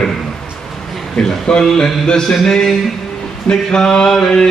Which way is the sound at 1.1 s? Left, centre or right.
Centre.